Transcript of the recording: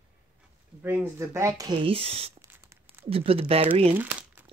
Brings the back case to put the battery in.